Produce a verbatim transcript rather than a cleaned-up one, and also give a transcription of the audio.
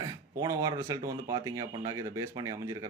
போன வாரம் ரிசல்ட் வந்து பார்த்தீங்க அப்படின்னாக்க இதை பேஸ் பண்ணி அமைஞ்சிருக்கிற.